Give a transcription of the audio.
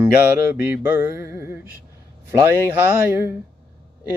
Gotta be birds flying higher.